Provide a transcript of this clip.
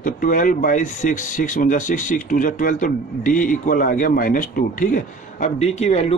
तो 12 बाई 6, 6 1 जा 6, 6 2 जा 12, तो d equal आ गया -2, ठीक है। अब d की वैल्यू।